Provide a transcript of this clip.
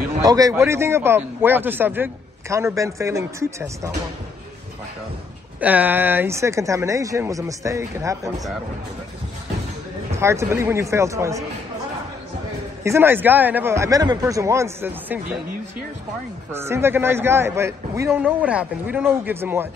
Okay, what do you think about, way off the subject, Conor Benn failing two tests, not one? Fucked up. He said contamination was a mistake. It happens. It's hard to believe when you fail twice. He's a nice guy. I met him in person once. It seems He was here sparring for. Seems like a nice guy, but we don't know what happens. We don't know who gives him what.